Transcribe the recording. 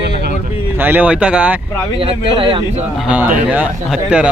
सायले व्हायता काय? प्रावीण्य मिळवलेली. हा, या हत्यार.